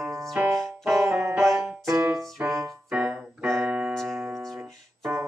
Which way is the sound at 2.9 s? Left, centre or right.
Centre.